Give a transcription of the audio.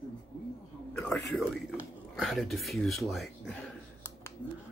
And I'll show you how to diffuse light.